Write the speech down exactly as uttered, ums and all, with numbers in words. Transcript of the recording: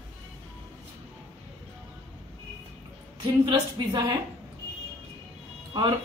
Thin crust pizza है और।